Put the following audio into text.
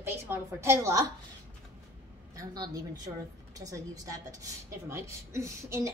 Base model for Tesla. I'm not even sure if Tesla used that, but never mind. In